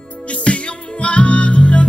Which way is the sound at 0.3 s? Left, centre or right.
Left.